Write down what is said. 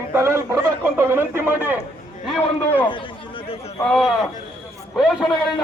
ತಲೆಯಲ್ಲಿ ಬರಬೇಕು ಅಂತ ವಿನಂತಿ ಮಾಡಿ ಈ ಒಂದು ಘೋಷಣೆಗಳನ್ನ.